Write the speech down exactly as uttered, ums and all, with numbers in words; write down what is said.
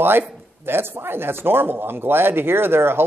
Life, that's fine. That's normal. I'm glad to hear they're a